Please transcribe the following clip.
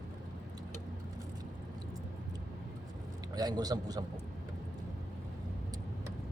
Ayain ko na 10-10.